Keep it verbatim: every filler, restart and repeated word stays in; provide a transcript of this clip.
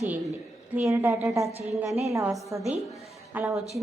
చేయండి. Clear data touch చేయగానే ఇలా వస్తుంది. అలా వచ్చిన.